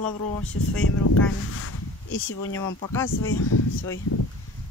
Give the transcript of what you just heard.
Лаврова «Все своими руками». И сегодня вам показываю свой.